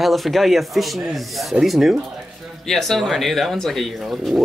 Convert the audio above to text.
I forgot you have fishies. Are these new? Yeah, some of them are new. That one's like a year old.